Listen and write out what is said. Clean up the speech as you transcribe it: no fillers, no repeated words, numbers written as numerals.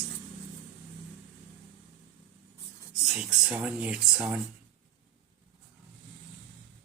6787.